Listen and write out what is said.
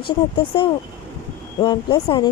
নিচে থাকতেছে 1 plus sine.